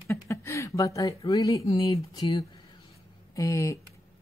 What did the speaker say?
But I really need to.